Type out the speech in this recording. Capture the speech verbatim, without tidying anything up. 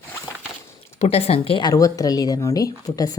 ಪುಟ ಸಂಖ್ಯೆ ಅರವತ್ತರಲ್ಲಿದೆ ನೋಡಿ. ಪುಟ.